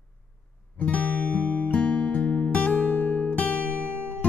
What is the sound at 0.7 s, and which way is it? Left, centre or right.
Music, left.